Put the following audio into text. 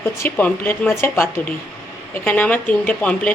করছি পমফ্রেট মাছের পাতুরি। এখানে আমার 3টে পমফ্রেট।